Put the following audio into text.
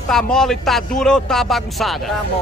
Tá mole, tá dura ou tá bagunçada? Tá mole.